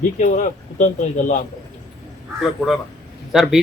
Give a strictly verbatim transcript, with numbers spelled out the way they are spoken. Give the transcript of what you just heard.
D K ಅವರ ಕುತಂತ್ರ ಇದೆಲ್ಲ ಅಂತ. ಉತ್ತರ ಕೊಡೋಣ. ಸರ್.